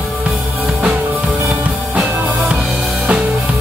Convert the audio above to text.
(no speech)